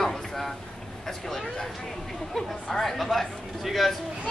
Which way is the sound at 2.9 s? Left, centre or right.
Centre.